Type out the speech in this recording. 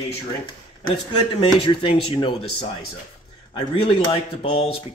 Measuring, and it's good to measure things you know the size of. I really like the balls.